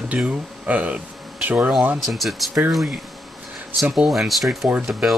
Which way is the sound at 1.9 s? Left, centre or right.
Centre.